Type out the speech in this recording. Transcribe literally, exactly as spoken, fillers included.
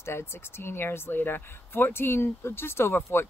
Sixteen years later, fourteen, just over fourteen.